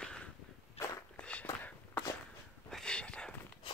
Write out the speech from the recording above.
Hadi şeref. Hadi şeref.